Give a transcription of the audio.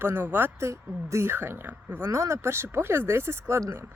Опанувати дихання. Воно, на перший погляд, здається складним.